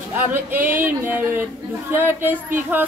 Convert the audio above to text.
আৰু এই দুখীয়া 23 বিঘা।